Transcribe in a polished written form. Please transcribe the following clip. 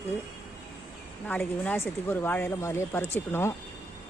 நாளைக்கு விநாயகர் சதுர்த்திக்கு ஒரு வாழை இலை முதல்லயே பறிச்சுக்கணும்.